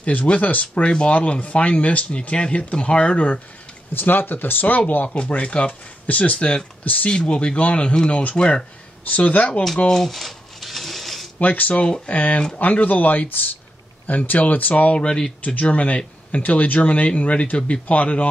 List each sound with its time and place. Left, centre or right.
0.0 s speech: left
3.9 s speech: left
5.4 s speech: left
7.1 s speech: left
8.4 s speech: left
9.0 s speech: left
9.8 s a sound: centre
11.3 s speech: left
11.7 s speech: left
15.0 s speech: left
15.4 s speech: left